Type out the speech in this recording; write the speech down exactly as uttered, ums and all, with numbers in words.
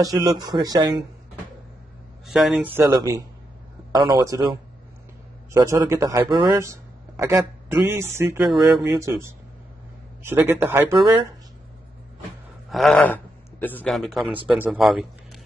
I should look for a shining, shining Celebi. I don't know what to do. Should I try to get the hyper rares? I got three secret rare Mewtwo's. Should I get the hyper rare? Ah, this is gonna become an expensive hobby.